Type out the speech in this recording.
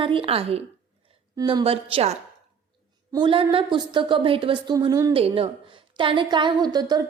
आहे. नंबर 4, मुलांना पुस्तकं भेटवस्तू म्हणून देणं. त्याने काय होतं तर